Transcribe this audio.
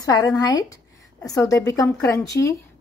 Fahrenheit, so they become crunchy.